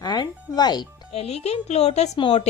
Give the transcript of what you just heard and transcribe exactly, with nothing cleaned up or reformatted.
And white. Elegant lotus motif.